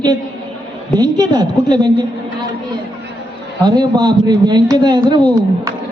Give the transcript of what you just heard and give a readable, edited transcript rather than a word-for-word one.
बँकेत आहात? कुठल्या बँकेत? अरे बापरे, बँकेत आहेत रे भाऊ.